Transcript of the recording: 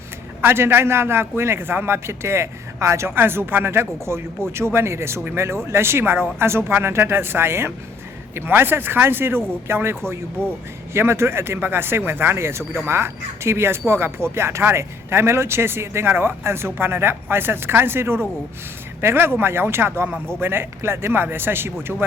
အာဂျင်တိုင်းသားကွင်းလယ်ကစားသမားဖြစ်တဲ့ကျွန်တော်အန်ဆိုဖာနန်ဒက်ကိုခေါ်ယူဖို့ကြိုးပမ်းနေတယ်ဆိုပေမဲ့လို့လက်ရှိမှာတော့အန်ဆိုဖာနန်ဒက်ထက်စာရင်ဒီ Moises Caicedo ကိုပြောင်းလဲခေါ်ယူဖို့ရဲမဒရစ်အသင်းဘက်ကစိတ်ဝင်စားနေရဆိုပြီးတော့မှ TBS Sport ကဖော်ပြထားတယ်။ဒါပေမဲ့လို့ Chelsea အသင်းကတော့ Enzo Fernandez, Moises Caicedo တို့ကိုဘယ်ကလပ်ကိုမှရောင်းချသွားမှာမဟုတ်ဘဲနဲ့ကလပ်အသင်းမှာပဲဆက်ရှိဖို့ကြိုးပမ်း